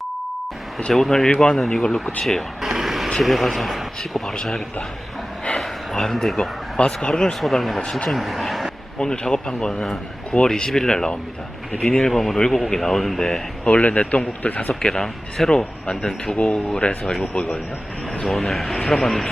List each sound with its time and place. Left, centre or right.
0.9 s speech: centre
2.6 s vehicle: centre
3.2 s speech: centre
5.5 s a sound: centre
6.7 s speech: centre
7.4 s speech: centre
9.0 s speech: centre
13.7 s a man's voice: left
14.8 s speech: centre
16.3 s speech: left
18.3 s speech: centre